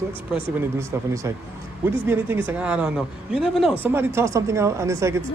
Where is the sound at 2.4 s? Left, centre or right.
Centre.